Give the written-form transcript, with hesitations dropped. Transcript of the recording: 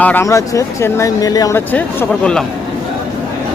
আর আমরা হচ্ছে চেন্নাই মেলে আমরা হচ্ছে সফর করলাম।